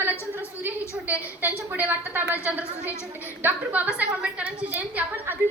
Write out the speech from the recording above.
चंद्र सूर्यही छोटे, त्यांच्या पुढे वाटतात आम्हाला चंद्र सूर्य छोटे. डॉक्टर बाबासाहेब आंबेडकरांची जयंती आपण.